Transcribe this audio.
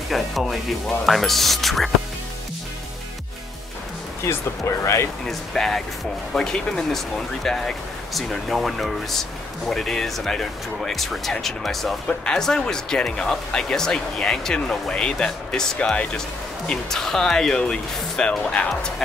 This guy told me he was. I'm a stripper. Here's the boy, right? In his bag form. I keep him in this laundry bag so, you know, no one knows what it is and I don't draw extra attention to myself. But as I was getting up, I guess I yanked it in a way that this guy just entirely fell out.